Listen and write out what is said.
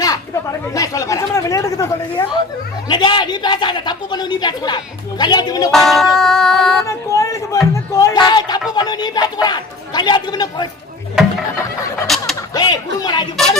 இத பாருங்க. என்ன சொல்ல போற? நிஜமா விளையாட்டுக்கு தான் சொல்றீங்க. என்னது, நீ பேசாத. தப்பு பண்ண நீ பேசக்கூடாது. கல்யாணத்துக்கு முன்ன ஐயோ, நான் கோயிலுக்கு போயிருந்தேன், கோயில். ஏய், தப்பு பண்ண நீ பேசக்கூடாது. கல்யாணத்துக்கு முன்ன போய். ஏய், குடும்பம் இது பாரு.